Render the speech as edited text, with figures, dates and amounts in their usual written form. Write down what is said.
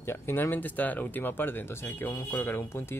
Ya, finalmente está la última parte, entonces aquí vamos a colocar un puntito.